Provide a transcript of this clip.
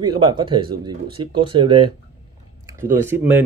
Quý vị các bạn có thể sử dụng dịch vụ ship code COD. Chúng tôi ship mail.